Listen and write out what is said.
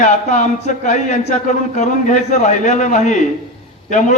आता आमचं काही यांच्याकडून करून घ्यायचं राहिलेलं नाही, त्यामुळं.